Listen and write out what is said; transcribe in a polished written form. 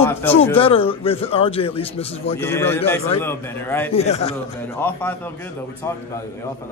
It's a little better with RJ at least misses one because he really does, right? It makes it a little better, right? Yeah. It makes it a little better. All five felt good, though. We talked about it. They all felt